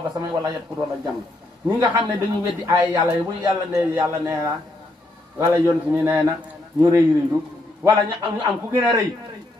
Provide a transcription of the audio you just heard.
Sama wala yadxuluuna janna. Ñi nga xam ne dañu weddi ay yàlla yi, bu yàlla ne yàlla nee na wala yonent mi nee na, ñu rëy rëylu wala ñu am ku gën a rëy.